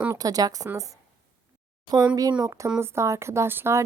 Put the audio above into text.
unutacaksınız. Son bir noktamızda arkadaşlar.